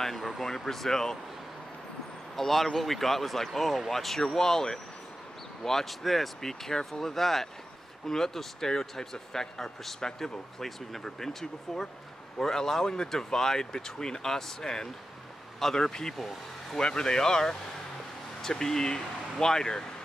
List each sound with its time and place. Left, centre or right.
0.0 s speech: centre
2.3 s speech: centre